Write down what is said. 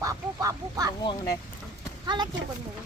ปั๊บปุ๊บปั๊บปุ๊บปั๊บ มะม่วงเลย ถ้าเรากินบนหมู